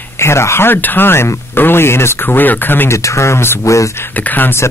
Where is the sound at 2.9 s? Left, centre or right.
Left.